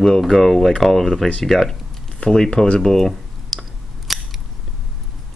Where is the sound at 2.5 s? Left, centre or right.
Left.